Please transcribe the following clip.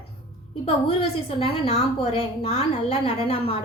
இப்போ ஊர்வசி சொன்னாங்க, நான் போகிறேன், நான் நல்லா நடனம்.